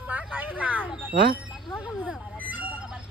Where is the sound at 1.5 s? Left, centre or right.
Centre.